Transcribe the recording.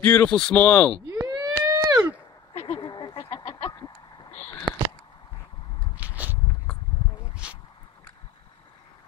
Beautiful smile.